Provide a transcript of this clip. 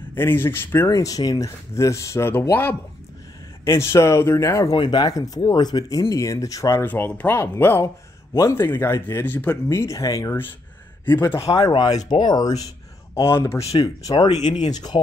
And he's experiencing this, the wobble. And so they're now going back and forth with Indian to try to resolve the problem. Well, one thing the guy did is he put meat hangers, he put the high-rise bars on the Pursuit. So already Indian's